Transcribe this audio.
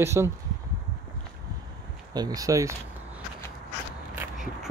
Listen, you can see, should